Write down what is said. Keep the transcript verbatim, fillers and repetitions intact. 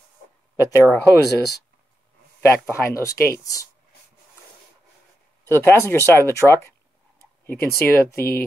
that there are hoses back behind those gates. To the passenger side of the truck, you can see that the